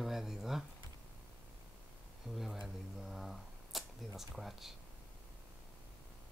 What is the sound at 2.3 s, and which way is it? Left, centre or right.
Speech, right.